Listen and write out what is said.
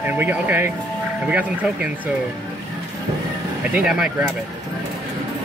And we got, okay, and we got some tokens, so I think that might grab it.